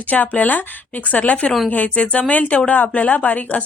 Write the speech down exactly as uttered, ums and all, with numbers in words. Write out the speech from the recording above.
आपल्याला मिक्सरला फिरवून घ्यायचे. जमेल तेवढं आपल्याला बारीक असं.